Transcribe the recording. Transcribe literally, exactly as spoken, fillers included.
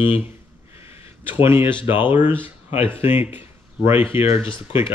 twenty-ish dollars, I think. Right here, just a quick